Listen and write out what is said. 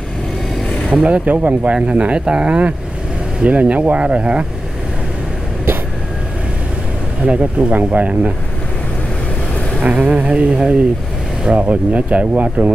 Không lấy cái chỗ vàng vàng hồi nãy ta. Vậy là nhã qua rồi hả? Ở đây có chỗ vàng vàng nè. À hay hay. Rồi nhã chạy qua trường.